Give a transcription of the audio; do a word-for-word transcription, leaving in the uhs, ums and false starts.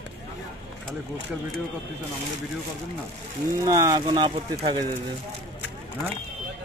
খালি ফুচকার ভিডিও করতেছেন, আমাদের ভিডিও করবেন না? না, কোনো আপত্তি থাকে যদি। হ্যাঁ।